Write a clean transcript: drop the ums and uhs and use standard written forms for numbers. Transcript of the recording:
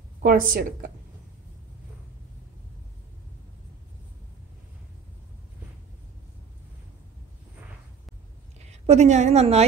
കുഴച്ചെടുക്കാം. അപ്പോൾ ഇത് ഞാൻ നന്നായി